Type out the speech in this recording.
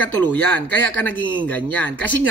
Katuluyan. Kaya ka nagiging ganyan. Kasi nga,